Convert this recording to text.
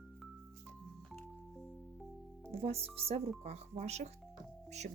У вас все в руках ваших, щоб